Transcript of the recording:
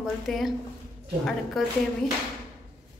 बोलते, अडकवते मी.